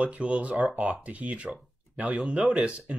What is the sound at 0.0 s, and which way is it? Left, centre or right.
Speech, right.